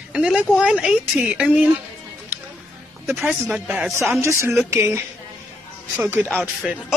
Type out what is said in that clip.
And they're like 180. I mean, the price is not bad. So I'm just looking for a good outfit.